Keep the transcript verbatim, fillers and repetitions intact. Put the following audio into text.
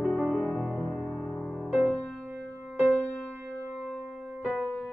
(no speech)